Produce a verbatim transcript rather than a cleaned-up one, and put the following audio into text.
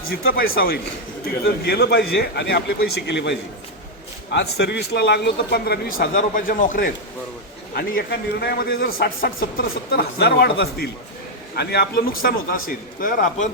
जिथं पैसा होईल तिथं गेलं पाहिजे आणि आपले पैसे केले पाहिजे. आज सर्व्हिसला लागलो तर पंधरा वीस हजार रुपयाच्या नोकऱ्या आहेत आणि एका निर्णयामध्ये जर साठ साठ सत्तर सत्तर हजार वाढत असतील आणि आपलं नुकसान होत असेल तर आपण.